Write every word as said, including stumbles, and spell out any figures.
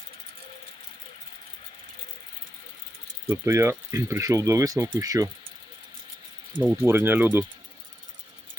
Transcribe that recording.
Тобто я прийшов до висновку, що на утворення льоду.